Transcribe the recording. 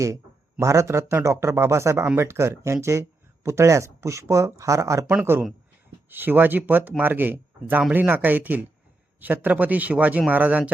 Bharat Ratna doctor Babasaheb Ambedkar यांचे पुतळ्यास पुष्पहार अर्पण करून शिवाजी पथ मार्गे जांभळी नाका येथील छत्रपती शिवाजी महाराजांच्या.